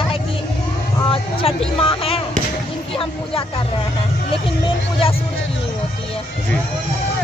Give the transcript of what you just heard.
है कि छठी माँ है जिनकी हम पूजा कर रहे हैं, लेकिन मेन पूजा सूर्य की ही होती है। जी।